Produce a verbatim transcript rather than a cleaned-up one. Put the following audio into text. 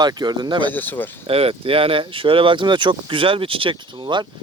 Fark gördün değil mi? Faydası var. Evet, yani şöyle baktığımda çok güzel bir çiçek tutumu var.